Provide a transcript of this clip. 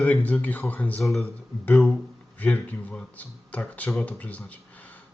Fryderyk II Hohenzollern był wielkim władcą. Tak, trzeba to przyznać.